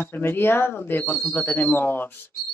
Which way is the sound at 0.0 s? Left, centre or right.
Left.